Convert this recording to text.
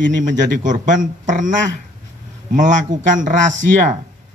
Ini menjadi korban pernah melakukan rahasia.